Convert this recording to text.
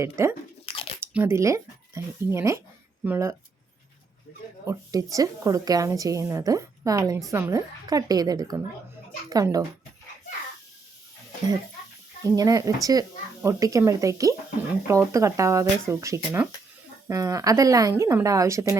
ഇട്ട് അതിൽ ഇങ്ങനെ നമ്മൾ ഒട്ടിച്ച് കൊടുക്കുകയാണ് ചെയ്യുന്നത്. ബാലൻസ് നമ്മൾ കട്ട് ചെയ്തെടുക്കുന്നു. കണ്ടോ, ഇങ്ങനെ വെച്ച് ഒട്ടിക്കുമ്പോഴത്തേക്ക് ക്ലോത്ത് കട്ടാവാതെ സൂക്ഷിക്കണം. അതല്ല എങ്കിൽ നമ്മുടെ ആവശ്യത്തിന്.